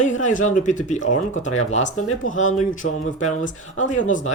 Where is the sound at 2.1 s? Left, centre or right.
Left.